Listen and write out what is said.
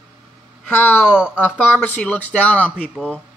How a pharmacy looks down on people.